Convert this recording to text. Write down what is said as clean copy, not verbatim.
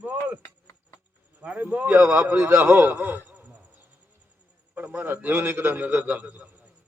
રૂપિયા વાપરી દાહો, પણ મારા દેવને કદાચ નજર રાખજો.